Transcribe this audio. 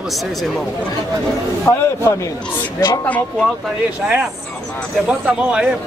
Vocês, irmão. Aí, família. Levanta a mão pro alto aí, já é? Levanta a mão aí.